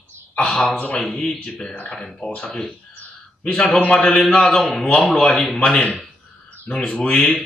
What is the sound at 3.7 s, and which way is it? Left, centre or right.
Speech, left.